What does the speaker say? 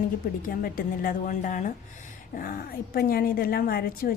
എനിക്ക് പിടിക്കാൻ പറ്റുന്നില്ല, അതുകൊണ്ടാണ് ഇപ്പം ഞാൻ ഇതെല്ലാം വരച്ച്.